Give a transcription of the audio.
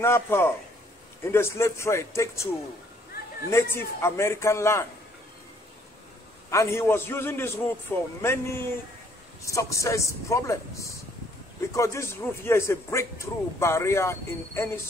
Kidnapper in the slave trade take to Native American land. And he was using this route for many success problems, because this route here is a breakthrough barrier in any.